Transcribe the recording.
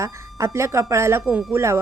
आपल्या कपाळाला कुंकू लावा.